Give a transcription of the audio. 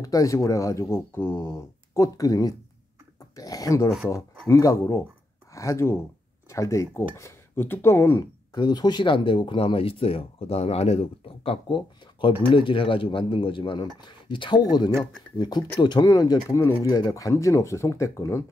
목단식으로 해가지고 그 꽃 그림이 뺑 돌아서 음각으로 아주 잘 돼 있고, 그 뚜껑은 그래도 소실 안 되고 그나마 있어요. 그 다음에 안에도 똑같고 거의 물레질 해가지고 만든 거지만은 이 차고거든요. 이 굽도 정윤원절 보면은 우리가 이제 관지는 없어요. 송대 거는.